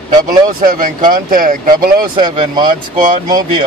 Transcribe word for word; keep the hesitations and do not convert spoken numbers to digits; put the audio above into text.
Double oh seven, contact, double oh seven, Mod Squad Mobile.